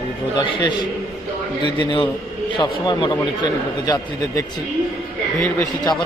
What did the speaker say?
রোজার শেষ দুই দিনেও সবসময় মোটামুটি ট্রেনগুলোতে যাত্রীদের দেখছি ভিড় বেশি, চাপা।